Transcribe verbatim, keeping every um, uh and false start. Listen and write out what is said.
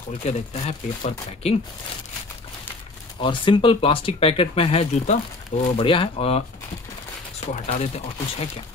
खोल के देखते हैं, पेपर पैकिंग और simple plastic packet में है जूता, तो बढ़िया है। और इसको हटा देते हैं। और कुछ है क्या?